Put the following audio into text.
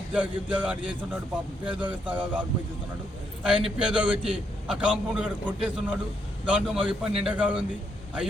గిబ్జా ఆడు చేస్తున్నాడు. పాపం పేదోగ స్థాగా ఆక్యుపై చేస్తున్నాడు. అవన్నీ పేదోగ వచ్చి ఆ కాంపౌండ్ కూడా కొట్టేస్తున్నాడు. దాంట్లో మాకు 12 ఎకరాలు ఉంది.